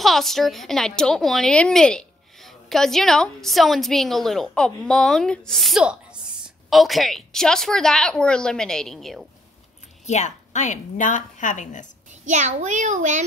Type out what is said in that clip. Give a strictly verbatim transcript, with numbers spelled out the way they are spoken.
Imposter, and I don't want to admit it. Because, you know, someone's being a little Among Sus. Okay, just for that, we're eliminating you. Yeah, I am not having this. Yeah, we.